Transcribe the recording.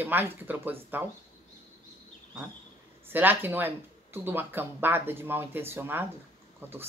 Mais do que proposital? Será que não é tudo uma cambada de mal intencionado com a torcida?